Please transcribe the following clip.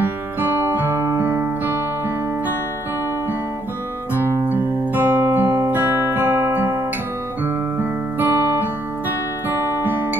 (no speech)